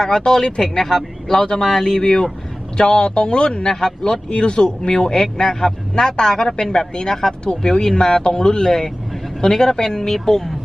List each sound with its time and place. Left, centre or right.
0.0 s speech: left
3.7 s speech: left
4.3 s speech: left
7.1 s speech: centre
7.6 s speech: left
10.1 s speech: centre